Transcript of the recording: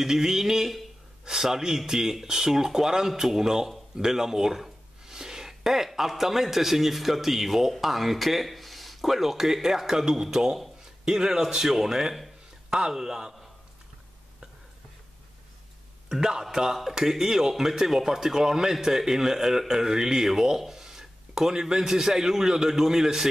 Divini saliti sul 41 dell'amor. È altamente significativo anche quello che è accaduto in relazione alla data che io mettevo particolarmente in rilievo con il 26 luglio del 2016.